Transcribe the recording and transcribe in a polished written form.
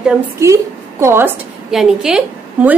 Items की cost यानी कि मूल्य।